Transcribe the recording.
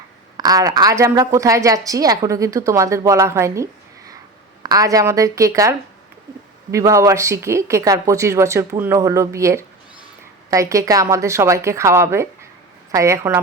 আর আজ আমরা কোথায় যাচ্ছি এখনও কিন্তু তোমাদের বলা হয়নি। আজ আমাদের কেকার বিবাহবার্ষিকী, কেকার 25 বছর পূর্ণ হলো বিয়ের, তাই কেকা আমাদের সবাইকে খাওয়াবে। তাই এখন।